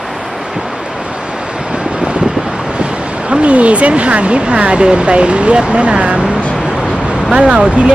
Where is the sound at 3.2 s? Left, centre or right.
Right.